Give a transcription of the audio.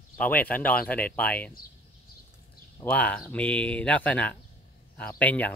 พระเวสสันดรเสด็จไป ว่ามีลักษณะ เป็นอย่าง